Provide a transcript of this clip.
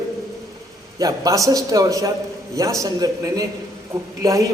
या 62 वर्षात या संघटनेने कुठल्याही